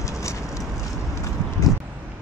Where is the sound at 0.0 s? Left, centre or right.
Left.